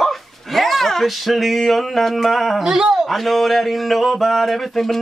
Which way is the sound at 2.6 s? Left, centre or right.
Centre.